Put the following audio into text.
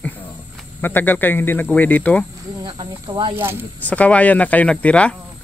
Matagal kayong hindi nag-uwi dito? Doon nga kami sa Kawayan. Sa Kawayan na kayo nagtira?